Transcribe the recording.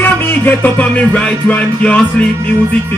Me get up on me right rhyme, can't sleep music.